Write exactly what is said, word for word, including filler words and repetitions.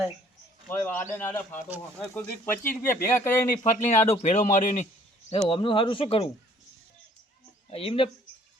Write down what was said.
હવે આડે ને આડે ફાટો હોય. હવે કોઈ પચીસ રૂપિયા ભેગા કરે નહીં, ફટલીને આડો ભેળો માર્યો નહીં. હવે અમનું સારું શું કરવું એમને?